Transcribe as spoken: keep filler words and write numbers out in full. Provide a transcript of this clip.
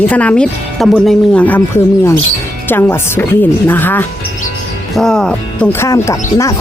ธนามิตรตำบลในเมืองอำเภอเมือง จังหวัดสุรินทร์นะคะ ก็ตรงข้ามกับน